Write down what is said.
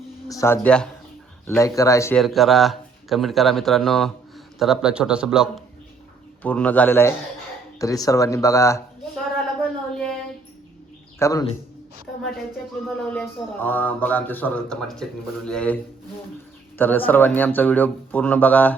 साथ द्या, लाईक करा, शेअर करा, कमेंट करा मित्रांनो. तर आपला छोटासा ब्लॉग पूर्ण झालेला आहे, तरी सर्वांनी बघा. स्वराला बनवले. काय बनवले? टमाट्याची चटणी बनवली आहे स्वराला. बघा, आमच्या स्वराला टमाटर चटणी बनवली आहे. तर सर्वांनी आमचा व्हिडिओ पूर्ण बघा.